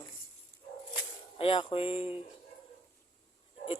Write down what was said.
Kaya ako'y.